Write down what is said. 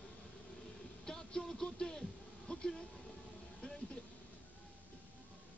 4 sur le côté. Reculez. Pénalité.